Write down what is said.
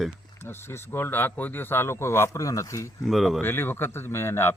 શીશ gold આ કોઈ દિવસ આ લોકો વાપર્યું નથી. પહેલી વખત જ મેં એને.